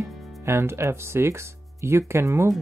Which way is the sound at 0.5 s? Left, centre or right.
Right.